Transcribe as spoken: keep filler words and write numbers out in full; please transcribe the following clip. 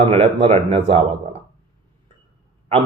नळ्यातनं रडण्याचा आवाज आला.